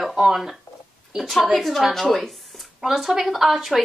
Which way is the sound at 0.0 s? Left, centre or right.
Centre.